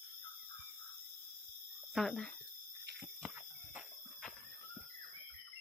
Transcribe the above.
Tao ta.